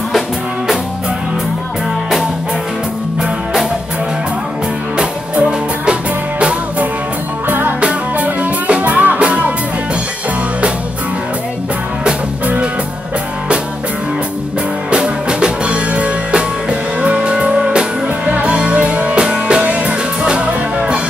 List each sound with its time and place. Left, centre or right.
4.9 s music: right
7.4 s music: right
8.2 s music: right
14.9 s music: centre